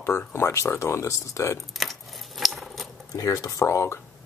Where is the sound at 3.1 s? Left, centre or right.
Left.